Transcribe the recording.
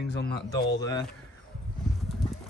On that door there.